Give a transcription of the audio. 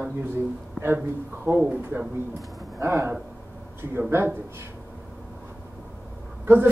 Using every code that we have to your advantage. Because